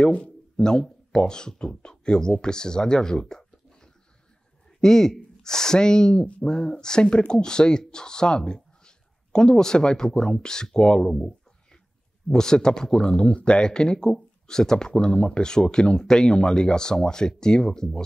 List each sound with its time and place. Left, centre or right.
0.6 s speech: centre
11.1 s a sound: centre
12.3 s speech: centre